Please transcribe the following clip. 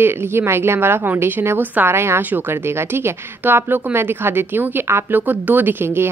ये माईग्लैम वाला फाउंडेशन है वो सारा यहाँ शो कर देगा, ठीक है। तो आप लोग को मैं दिखा देती हूँ कि आप लोग को दो दिखेंगे।